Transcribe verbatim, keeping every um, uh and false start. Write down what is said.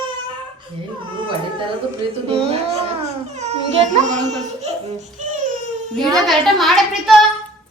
ಏ, ಹುಡುಗ್ರು ಹೊಡಿತಾರದು Preethu. Video correct ಮಾಡೆ ಪ್ರೀತು.